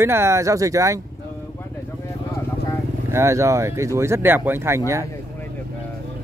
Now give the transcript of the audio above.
Là giao dịch cho anh. À, rồi, cây duối rất đẹp của anh Thành nhá.